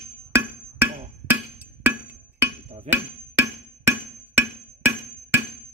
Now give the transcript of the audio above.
Ó. Tá vendo?